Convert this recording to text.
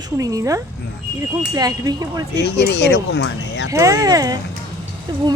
শুনিনি না এরকম ফ্ল্যাট ভেঙে পড়েছে। এই যে এরকম হয় না এত। হ্যাঁ। তো।